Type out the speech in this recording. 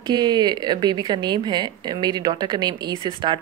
के बेबी का नेम है, मेरी डॉटर का नेम ई से स्टार्ट।